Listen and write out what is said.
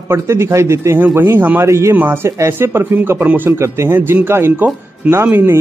पढ़ते दिखाई देते हैं, वहीं हमारे ये महाशय ऐसे परफ्यूम का प्रमोशन करते हैं जिनका इनको नाम ही नहीं।